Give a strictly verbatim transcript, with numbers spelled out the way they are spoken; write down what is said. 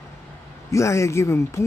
You out here giving porn.